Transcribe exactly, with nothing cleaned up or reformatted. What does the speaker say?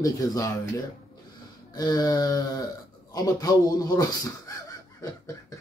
De keza öyle. Ee, ama tavuğun, horoz.